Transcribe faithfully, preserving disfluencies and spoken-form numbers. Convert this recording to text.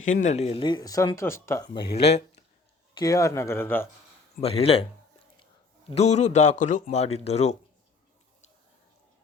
ಹಿನ್ನೆಲೆಯಲ್ಲಿ ಸಂತ್ರಸ್ತ ಮಹಿಳೆ, ಕೆ ಆರ್ ನಗರದ ಮಹಿಳೆ ದೂರು ದಾಖಲು ಮಾಡಿದ್ದರು.